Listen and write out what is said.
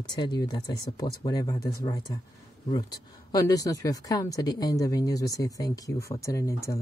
Tell you that I support whatever this writer wrote. On this note, we have come to the end of the news. We say thank you for tuning in.